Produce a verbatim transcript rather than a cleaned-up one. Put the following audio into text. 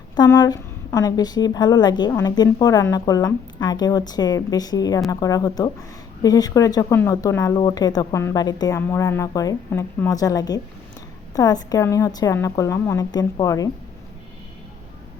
তো আমার অনেক বেশি ভালো লাগে। অনেকদিন পর রান্না করলাম, আগে হচ্ছে বেশি রান্না করা হতো, বিশেষ করে যখন নতুন আলু ওঠে তখন বাড়িতে আম্মু রান্না করে, অনেক মজা লাগে। তো আজকে আমি হচ্ছে রান্না করলাম অনেকদিন পরে।